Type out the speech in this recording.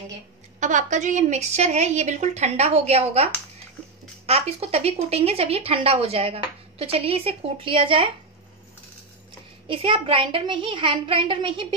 अब आपका जो ये मिक्सचर है ये बिल्कुल ठंडा हो गया होगा। आप इसको तभी कूटेंगे जब ये ठंडा हो जाएगा। तो चलिए इसे कूट लिया जाए। इसे आप ग्राइंडर में ही, हैंड ग्राइंडर में ही भी।